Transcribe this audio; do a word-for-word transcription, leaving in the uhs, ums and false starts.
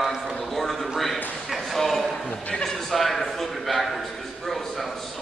From the Lord of the Rings. So they just decided to flip it backwards because bro sounds so